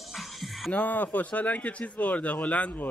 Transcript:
اینا خوشحالن که چیز برده، هلند.